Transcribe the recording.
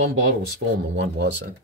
One bottle was full and the one wasn't.